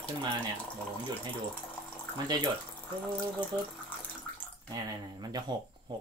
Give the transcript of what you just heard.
ขึ้นมาเนี่ยเดี๋ยวผมหยุดให้ดู มันจะหยดปึ๊บปึ๊บปึ๊บปึ๊บ นี่มันจะหกหก